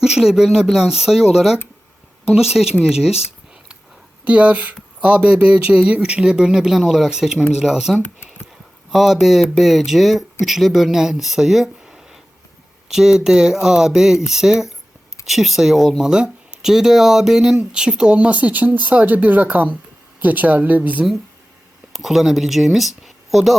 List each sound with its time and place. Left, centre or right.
0.0 s speech: centre
4.3 s a woman's voice: right
21.9 s speech: centre